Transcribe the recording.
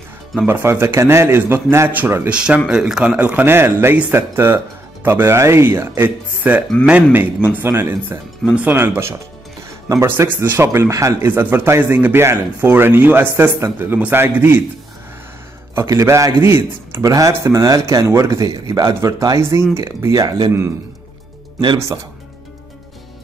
Number 5، the canal is not natural. القناة ليست طبيعية. It's man-made، من صنع الإنسان، من صنع البشر. Number 6، the shop، المحل، is advertising، بيعلن، for a new assistant، لمساعد جديد. Okay، لبائع جديد. Perhaps منال can work there. يبقى advertising بيعلن. نقلب الصفحة.